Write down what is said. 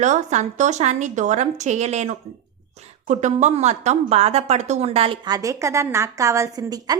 సంతోషాన్ని దూరం చేయలేను. కుటుంబం మొత్తం బాధపడుతూ ఉండాలి, అదే కదా నాకు కావాల్సింది అని.